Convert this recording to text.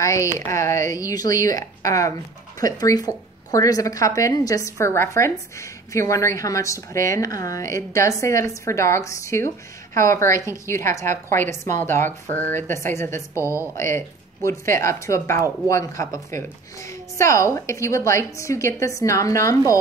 I usually put 3/4 of a cup in just for reference. If you're wondering how much to put in, it does say that it's for dogs too. However, I think you'd have to have quite a small dog for the size of this bowl. It would fit up to about 1 cup of food. So if you would like to get this NomNom bowl,